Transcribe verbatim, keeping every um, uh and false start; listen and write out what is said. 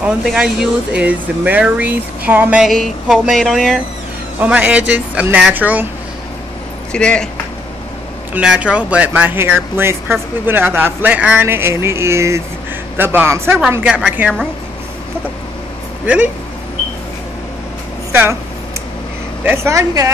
Only thing I use is the Mary's pomade, pomade on there, on my edges. I'm natural. See that? I'm natural, but my hair blends perfectly with it. I flat iron it, and it is the bomb. So I got my camera. What the? Really? So that's all you guys.